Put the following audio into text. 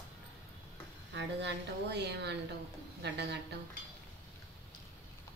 అడుగంటవో ఏమంటావు, గడ్డగట్టవు.